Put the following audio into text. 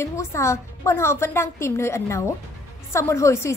Ngũ Gia, bọn họ vẫn đang tìm nơi ẩn náu. Sau một hồi suy.